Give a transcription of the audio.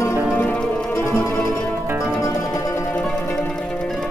(no speech)